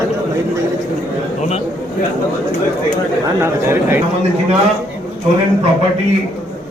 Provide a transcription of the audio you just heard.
సంబంధించిన stolen property.